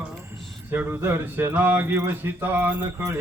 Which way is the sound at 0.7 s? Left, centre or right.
Right.